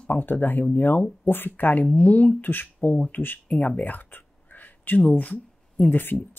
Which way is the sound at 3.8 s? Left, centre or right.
Left.